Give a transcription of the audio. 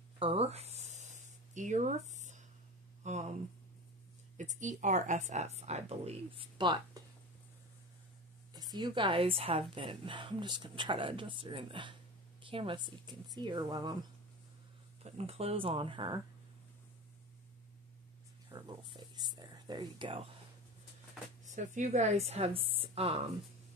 Erff, it's ERFF, I believe. But if you guys have been, I'm just going to try to adjust her in the camera so you can see her while I'm putting clothes on her. Her little face there. There you go. So if you guys have